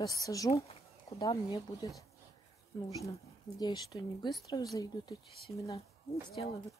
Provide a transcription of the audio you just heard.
Рассажу, куда мне будет нужно. Надеюсь, что не быстро взойдут эти семена. И сделаю вот.